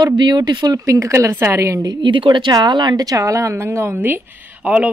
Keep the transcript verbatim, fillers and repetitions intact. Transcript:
Beautiful pink colour sari అండి. ఇది కూడా చాలా అంటే చాలా అందంగా ఉంది. ఆల్.